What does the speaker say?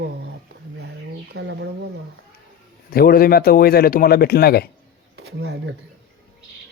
आपण नाही हो, काला बरं बोला. एवढं तुम्ही आता वय झाले, तुम्हाला भेटलं नाही काय? नाही भेटलं.